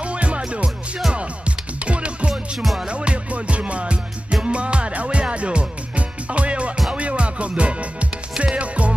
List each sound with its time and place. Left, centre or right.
0.0 s music: right
2.6 s music: centre
2.9 s music: right